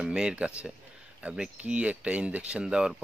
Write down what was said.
মেয়ের কাছে আপনি কি একটা ইনজেকশন দেওয়ার।